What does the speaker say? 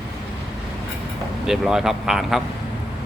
เรียบร้อยครับผ่านครับ